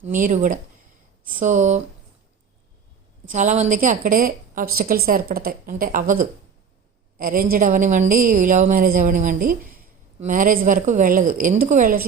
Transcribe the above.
మీరు కూడా. సో చాలామందికి అక్కడే ఆబ్స్టికల్స్ ఏర్పడతాయి, అంటే అవ్వదు. అరేంజ్డ్ అవనివ్వండి, లవ్ మ్యారేజ్ అవనివ్వండి, మ్యారేజ్ వరకు వెళ్ళదు. ఎందుకు వెళ్ళట్లేదు?